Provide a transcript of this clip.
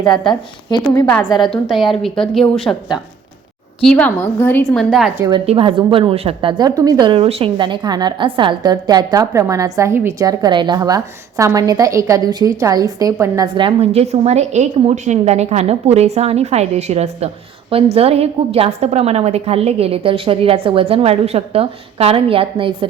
जातात. हे तुम्ही बाजारातून तयार विकत घेऊ शकता किंवा मग घरीच मंद आचेवरती भाजून बनवू शकता. जर तुम्ही दररोज शेंगदाणे खाणार असाल तर त्याच्या प्रमाणाचाही विचार करायला हवा. सामान्यतः एका दिवशी 40 ते 50 ग्रॅम म्हणजे सुमारे एक मूठ शेंगदाणे खाणं पुरेसं आणि फायदेशीर असतं. पण जर हे खूप जास्त प्रमाणामध्ये खाल्ले गेले तर शरीराचं वजन वाढू शकतं, कारण यात नैसर्गिक.